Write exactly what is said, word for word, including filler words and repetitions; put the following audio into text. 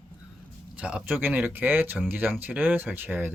자, 앞쪽에는 이렇게 전기장치를 설치해야